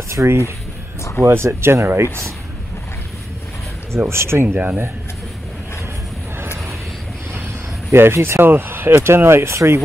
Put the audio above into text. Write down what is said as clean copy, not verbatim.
Three words it generates. There's a little stream down there. Yeah, if you tell, it'll generate three.